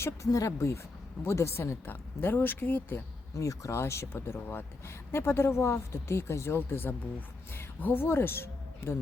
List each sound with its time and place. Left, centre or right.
0.0 s speech: left
1.2 s a woman's voice: left
3.3 s a woman's voice: left